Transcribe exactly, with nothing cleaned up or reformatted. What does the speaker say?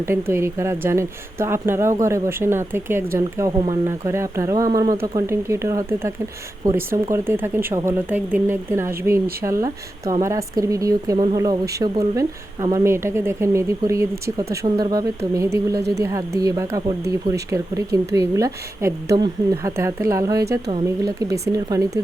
Content তৈরি করা জানেন। তো আপনারাও ঘরে বসে না থেকে একজনকে অপমান না করে আপনারাও আমার মতো কন্টেন্ট ক্রিয়েটর হতে থাকেন, পরিশ্রম করতে থাকেন, সফলতা একদিন না একদিন আসবে ইনশাল্লাহ। তো আমার আজকের ভিডিও কেমন হলো অবশ্যই বলবেন। আমার মেয়েটাকে দেখেন মেহেদি পরিয়ে দিচ্ছি কত সুন্দরভাবে। তো মেহেদিগুলো যদি হাত দিয়ে বা কাপড় দিয়ে পরিষ্কার করি কিন্তু এগুলা একদম হাতে হাতে লাল হয়ে যায়। তো আমি এগুলোকে বেসিনের পানিতে।